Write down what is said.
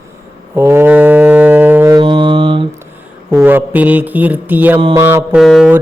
ஓம் உவப்பில் கீர்த்தியம்மா.